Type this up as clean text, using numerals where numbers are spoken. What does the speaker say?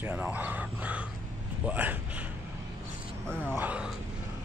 You know. But, you know.